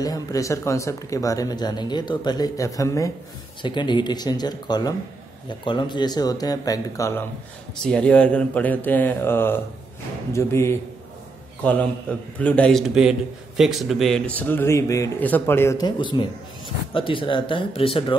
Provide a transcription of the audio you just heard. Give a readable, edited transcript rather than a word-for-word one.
पहले हम pressure concept के बारे में जानेंगे। तो पहले FM में, second heat exchanger column या कॉलम्स जैसे होते हैं packed column, CRE वगैरह में पढ़े होते हैं जो भी column, fluidised bed, fixed bed, slurry bed, ये सब पढ़े होते हैं उसमें। और तीसरा आता है प्रेशर ड्रॉप।